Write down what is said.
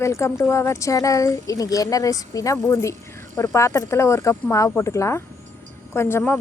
Welcome to our channel. இன்றைக்கி என்ன ரெசிபினா பூந்தி. ஒரு பாத்திரத்தில் ஒரு கப் மாவு போட்டுக்கலாம். கொஞ்சமாக.